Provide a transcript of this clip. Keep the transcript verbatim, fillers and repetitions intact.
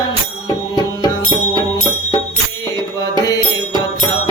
నమో నమో. దేవ దేవ.